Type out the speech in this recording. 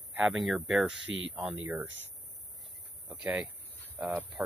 Having your bare feet on the earth. Okay?